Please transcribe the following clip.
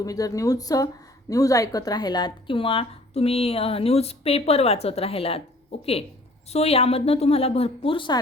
तुम्ही जर न्यूज ऐकत राहिलात किंवा तुम्ही न्यूज पेपर वाचत राहिलात, ओके, सो यामधनं तुम्हाला भरपूर सारे.